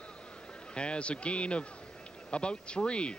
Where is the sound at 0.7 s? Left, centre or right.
Left.